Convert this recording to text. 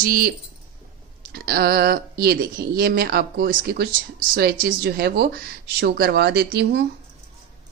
जी ये देखें, ये मैं आपको इसके कुछ स्वैचेस जो है वो शो करवा देती हूँ।